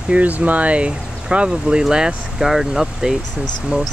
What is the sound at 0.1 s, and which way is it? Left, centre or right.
Speech, right.